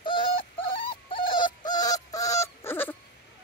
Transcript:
(no speech)